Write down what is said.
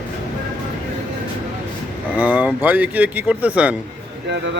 ভাই, কি কি করতেছেন? দাদা।